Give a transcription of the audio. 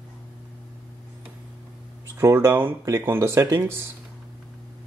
Scroll down, click on the settings.